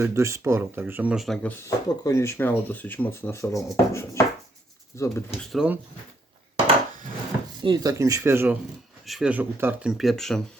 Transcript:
Dość sporo, także można go spokojnie, śmiało, dosyć mocno solą oprószać z obydwu stron. I takim świeżo utartym pieprzem.